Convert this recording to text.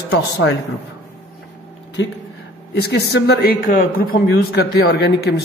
Tosyl group, ठीक। इसके similar एक ग्रुप हम यूज करते हैं ऑर्गेनिक।